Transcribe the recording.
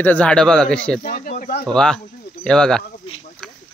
इथं झाडं बघा कशी आहेत. वा, हे बघा.